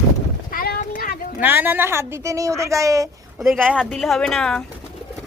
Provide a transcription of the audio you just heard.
না না না, হাত দিতে নেই ওদের গায়ে, ওদের গায়ে হাত দিলে হবে না।